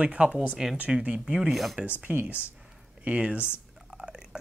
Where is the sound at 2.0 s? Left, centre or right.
Right.